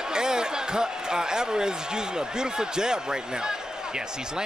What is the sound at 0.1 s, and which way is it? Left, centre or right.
Speech, right.